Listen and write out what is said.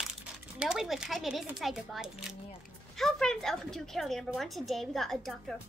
Knowing what time it is inside your body. Hello friends, welcome to Carolina Number 1. Today we got a Dr.